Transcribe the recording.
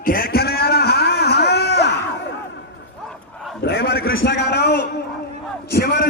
కేకలేయాలా? హా, హా. డ్రైవర్ కృష్ణ గారు చివరి.